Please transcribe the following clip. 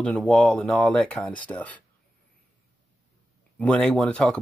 The wall and all that kind of stuff. When they want to talk